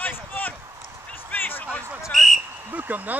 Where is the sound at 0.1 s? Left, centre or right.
Left.